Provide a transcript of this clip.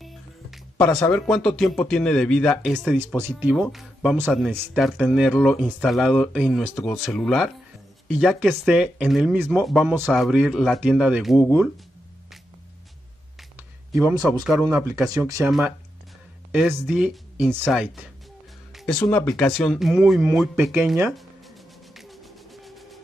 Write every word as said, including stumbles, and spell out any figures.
Para saber cuánto tiempo tiene de vida este dispositivo, vamos a necesitar tenerlo instalado en nuestro celular. Y ya que esté en el mismo, vamos a abrir la tienda de Google y vamos a buscar una aplicación que se llama S D Insight. Es una aplicación muy muy pequeña.